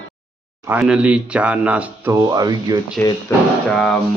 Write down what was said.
Finally ચા નાસ્તો આવી ગયો છે. તો ચા.